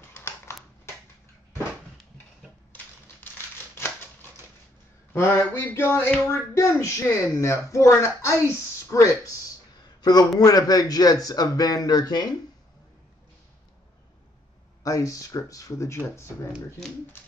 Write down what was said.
All right, we've got a redemption for an Ice Scripts for the Winnipeg Jets of Evander Kane. Ice Scripts for the Jets of Evander Kane.